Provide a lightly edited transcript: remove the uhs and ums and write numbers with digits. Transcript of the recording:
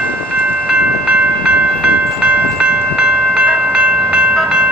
(no speech)